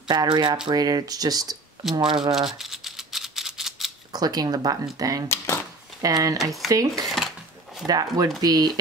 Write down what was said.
Battery operated, it's just more of a clicking the button thing. And I think that would be